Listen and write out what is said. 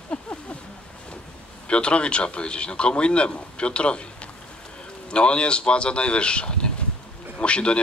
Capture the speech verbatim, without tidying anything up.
Piotrowi trzeba powiedzieć, no komu innemu? Piotrowi. No on jest władza najwyższa, nie? Musi do niego.